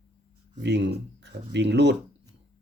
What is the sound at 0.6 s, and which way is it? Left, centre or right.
Speech, right.